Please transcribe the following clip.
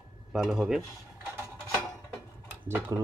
ভালো হবে। যে কোনো।